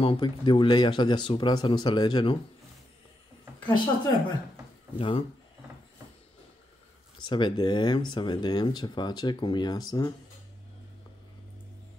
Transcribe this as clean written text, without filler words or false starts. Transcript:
Un pic de ulei așa deasupra, să nu se lege, nu? Că așa trebuie. Da. Să vedem, să vedem ce face, cum iasă.